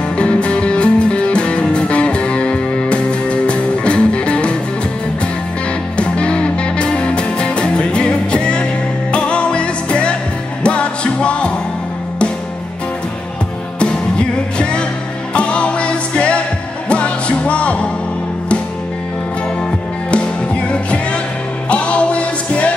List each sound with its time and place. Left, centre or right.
0.2 s music: centre
5.9 s music: centre
13.7 s music: centre
20.6 s music: centre